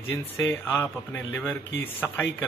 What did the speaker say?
जिनसे आप अपने लिवर की सफाई कर।